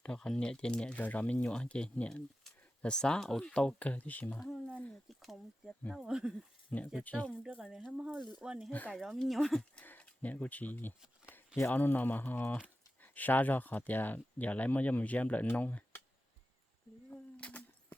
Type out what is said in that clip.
Rau qhov niam ces niam zov zov me nyuam ces niam xav xav ua tau kawg tib si mas. Niam kuj tsis, niam kuj tsis, ob hnub no mas ho sab zog qhov tias yog lawv muab coj mus ziab nplawm noob.